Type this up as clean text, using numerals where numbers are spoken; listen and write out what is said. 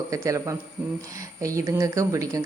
ഒക്കെ ചിലപ്പം ഇതുങ്ങൾക്കും പിടിക്കും.